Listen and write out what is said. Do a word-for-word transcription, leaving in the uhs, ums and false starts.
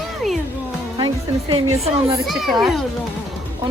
Sevmiyorum. Hangisini sevmiyorsan onları çıkar. Sevmiyorum.